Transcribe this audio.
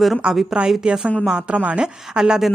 വെറും അഭിപ്രായ വ്യത്യാസങ്ങൾ മാത്രമാണ്, അല്ലാതെ.